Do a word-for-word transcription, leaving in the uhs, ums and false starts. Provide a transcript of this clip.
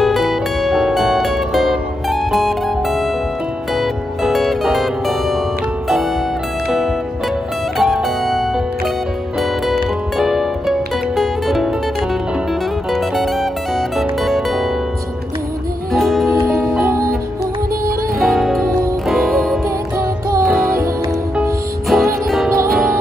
첫눈을 빌려 오늘은 꼭 고백할 거야. 작은.